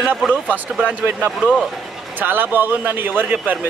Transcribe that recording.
First branch పెట్టినప్పుడు చాలా బాగుందని ఎవరు చెప్పారు మీ?